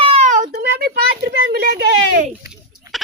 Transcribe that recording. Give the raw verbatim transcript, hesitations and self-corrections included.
तुम्हें अभी पाँच रुपए मिलेंगे।